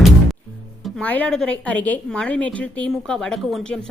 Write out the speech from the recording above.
மயிலாடுதுறை அருகே மணல்மேட்டில் திமுக வடக்கு ஒன்றியம்.